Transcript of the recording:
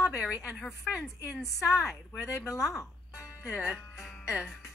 Strawberry and her friends inside where they belong.